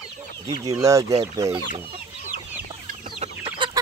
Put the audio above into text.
Gigi loves that baby.